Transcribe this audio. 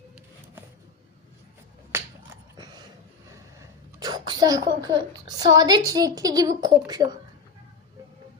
Çok güzel kokuyor. Sade çilekli gibi kokuyor.